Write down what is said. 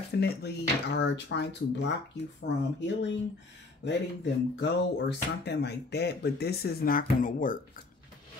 Definitely are trying to block you from healing, letting them go or something like that. But this is not going to work.